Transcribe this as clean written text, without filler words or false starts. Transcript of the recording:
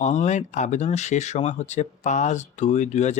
Online আবেদনের শেষ সময় হচ্ছে 5/2/2000।